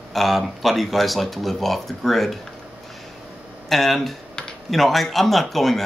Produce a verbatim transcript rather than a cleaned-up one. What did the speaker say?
Um, a lot of you guys like to live off the grid. And, you know, I, I'm not going that.